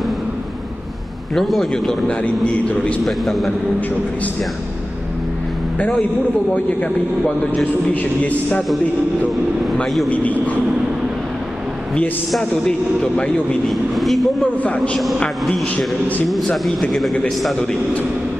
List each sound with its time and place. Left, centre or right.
1.3 s speech: centre
2.2 s a man's voice: left
3.1 s speech: centre
7.9 s a man's voice: left
10.0 s a man's voice: left
12.3 s a man's voice: centre
14.6 s a man's voice: left
15.1 s a man's voice: centre
16.6 s speech: centre